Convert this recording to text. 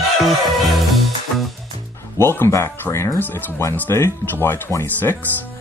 Welcome back, trainers. It's Wednesday, July 26th.